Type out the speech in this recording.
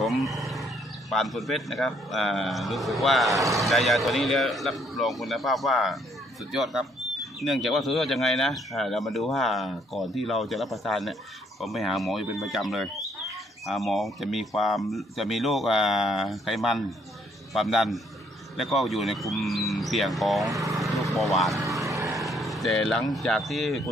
ผม ปานพลเพชรนะครับ รู้สึกว่าใช้ยาตัวนี้แล้วรับรองคุณภาพว่าสุดยอดครับ เนื่องจากว่าสุดยอดยังไงนะเรามาดูว่าก่อนที่เราจะรับประทานเนี่ยผมไปหาหมออยู่เป็นประจำเลย หมอจะมีโรค ไขมัน ความดัน และก็อยู่ในกลุ่มเสี่ยงของโรคเบาหวาน แต่หลังจากที่